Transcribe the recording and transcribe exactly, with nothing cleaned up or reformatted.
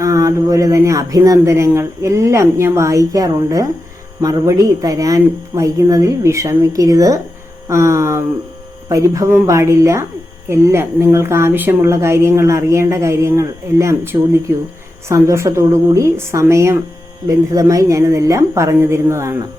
അതുപോലെ തന്നെ അഭിനന്ദനങ്ങൾ എല്ലാം ഞാൻ വായിക്കാറുണ്ട്. മറുപടി തരാൻ വൈകുന്നതിൽ വിഷമിക്കരുത്, പരിഭവം പാടില്ല. എല്ലാം നിങ്ങൾക്ക് ആവശ്യമുള്ള കാര്യങ്ങൾ, അറിയേണ്ട കാര്യങ്ങൾ എല്ലാം ചോദിക്കൂ. സന്തോഷത്തോടു കൂടി സമയം ബന്ധിതമായി ഞാനതെല്ലാം പറഞ്ഞു തരുന്നതാണ്.